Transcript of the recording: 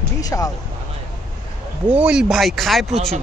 বিশাল বইল ভাই, খায় প্রচুর।